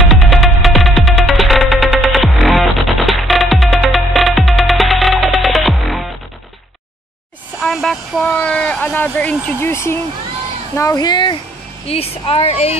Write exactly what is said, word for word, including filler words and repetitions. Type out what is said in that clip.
I'm back for another introducing. Now here is R A.